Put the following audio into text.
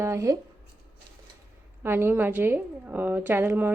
आहे आणि माझे चॅनल.